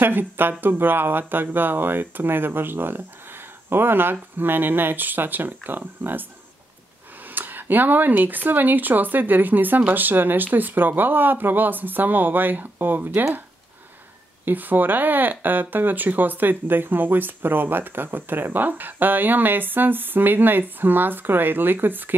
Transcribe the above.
Mi tattoo browa, tako da ovaj, to ne ide baš dolje. Ovo je onak, meni neću, šta će mi to, ne znam. Imam ove NYX-ove, njih ću ostaviti jer ih nisam baš nešto isprobala. Probala sam samo ovaj ovdje. I fora je, tako da ću ih ostaviti da ih mogu isprobat kako treba. Imam Essence Midnight Masquerade Liquid Skin.